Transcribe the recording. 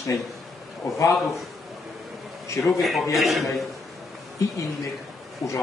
Owadów, śruby powietrznej i innych urządzeń.